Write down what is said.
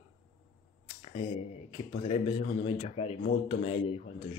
Che potrebbe secondo me giocare molto meglio di quanto